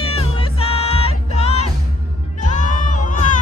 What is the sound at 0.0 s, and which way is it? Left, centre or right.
Music, centre.